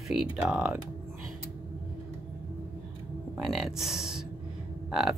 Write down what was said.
Feed dog when it's